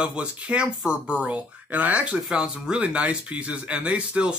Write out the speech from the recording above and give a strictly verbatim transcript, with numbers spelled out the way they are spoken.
Was camphor burl, and I actually found some really nice pieces, and they still